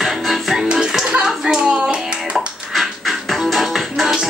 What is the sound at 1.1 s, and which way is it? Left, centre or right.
Clapping, centre.